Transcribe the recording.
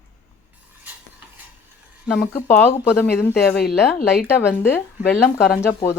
நமக்கு பாகுபதம் எதுவும் தேவையில்லை. லைட்டாக வந்து வெல்லம் கரைஞ்சால் போதும்.